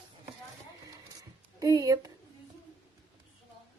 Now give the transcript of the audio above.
Büyüyüp.